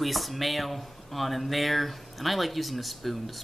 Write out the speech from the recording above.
Squeeze some mayo on in there, and I like using a spoon to